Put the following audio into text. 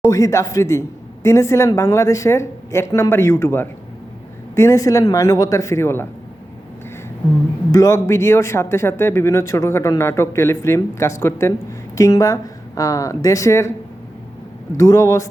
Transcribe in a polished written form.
তৌহিদ আফ্রিদি, তিনি ছিলেন বাংলাদেশের এক নম্বর ইউটিউবার। তিনি ছিলেন মানবতার ফেরিওয়ালা। ব্লগ ভিডিওর সাথে সাথে বিভিন্ন ছোটোখাটো নাটক, টেলিফিল্ম কাজ করতেন, কিংবা দেশের দুরবস্থা।